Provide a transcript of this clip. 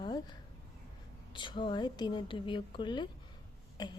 6, 3-এর 2 বিয়োগ করলে 1।